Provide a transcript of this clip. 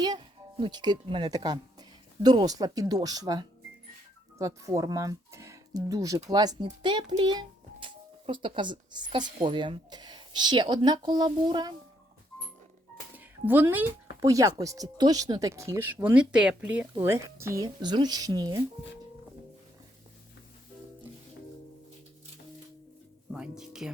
Ну, тільки в мене така доросла підошва платформа. Дуже класні, теплі, просто казкові. Ще одна колабура. Вони по якості точно такі ж, вони теплі, легкі, зручні. Бантики.